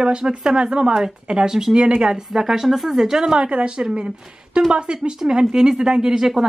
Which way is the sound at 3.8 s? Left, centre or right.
Right.